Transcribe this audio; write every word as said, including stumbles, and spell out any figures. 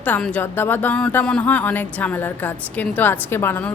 জর্দা ভাত বানানোটা মনে হয় অনেক ঝামেলার কাজ, কিন্তু আজকে বানানোর।